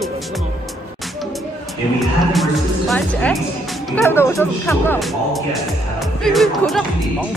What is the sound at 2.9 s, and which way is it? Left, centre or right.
Speech, centre.